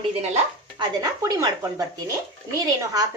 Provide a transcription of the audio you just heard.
ಇದನ್ನಲ್ಲ, ಅದನ್ನ ಪುಡಿ ಮಾಡ್ಕೊಂಡು ಬರ್ತೀನಿ. ನೀರೇನು ಹಾಕ.